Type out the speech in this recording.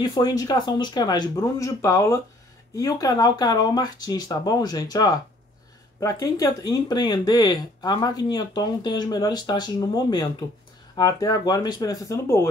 E foi indicação dos canais Bruno de Paula e o canal Carol Martins, tá bom, gente? Ó, pra quem quer empreender, a Maquininha Ton tem as melhores taxas no momento. Até agora minha experiência sendo boa.